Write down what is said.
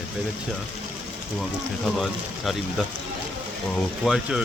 베네치아 공화국 대사관 자리입니다. 부활절.